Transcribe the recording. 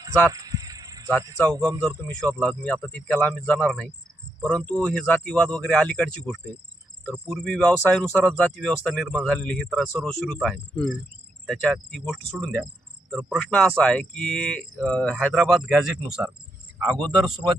जातीचा उगम जर तुम्ही शोधला, मी आता तितक्या लांबीत जाणार नाही, परंतु हे जातीवाद वगैरे अलीकडची गोष्ट आहे. तर पूर्वी व्यवसायानुसारच जाती व्यवस्था निर्माण झालेली हे तर सर्वश्रुत आहे. त्याच्या ती गोष्ट सोडून द्या. तर प्रश्न असा आहे की हैदराबाद गॅझेटनुसार अगोदर सुरुवात.